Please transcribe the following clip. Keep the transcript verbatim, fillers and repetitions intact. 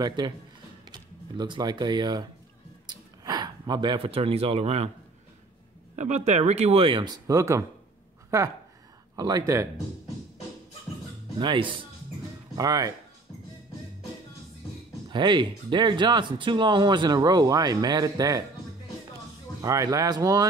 Back there. It looks like a, uh, my bad for turning these all around. How about that? Ricky Williams. Hook 'em. Ha, I like that. Nice. All right. Hey, Derrick Johnson, two Longhorns in a row. I ain't mad at that. All right, last one.